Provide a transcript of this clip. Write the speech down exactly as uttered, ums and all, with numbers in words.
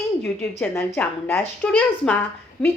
YouTube channel Chamunda સ્ટુડિયોઝમાં.